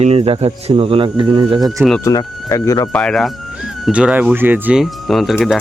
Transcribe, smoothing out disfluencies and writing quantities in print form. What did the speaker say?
জিনিস দেখাচ্ছি, নতুন একটা জিনিস দেখাচ্ছি, নতুন এক জোড়া পায়রা জোড়ায় বসিয়েছি, তোমাদেরকে।